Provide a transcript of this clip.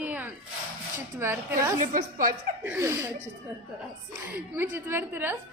Четвертий раз. Пошли поспать. Четвертий раз. Ми четвертий раз.